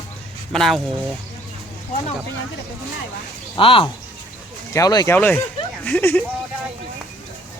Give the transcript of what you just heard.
มะนาวโห หัวน้องเป็นยังคือได้เป็นคุณนายวะ อ้าวแก้วเลยแก้วเลย